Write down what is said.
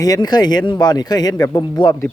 เคยเห็นบ่นี่ เคยเห็นแบบบวมๆ ที่